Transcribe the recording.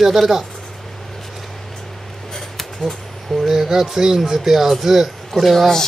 は誰だ。お、これがツインズペアーズ。これは。